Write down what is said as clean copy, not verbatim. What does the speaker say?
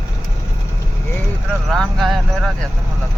हे इकडं रान गाया लय राहते आता मला.